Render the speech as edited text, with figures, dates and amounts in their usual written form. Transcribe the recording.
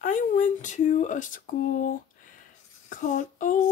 I went to a school called